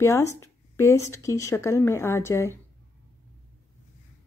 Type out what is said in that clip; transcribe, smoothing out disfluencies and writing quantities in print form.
प्याज पेस्ट की शक्ल में आ जाए।